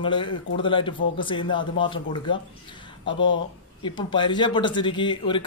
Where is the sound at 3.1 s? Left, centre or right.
Left.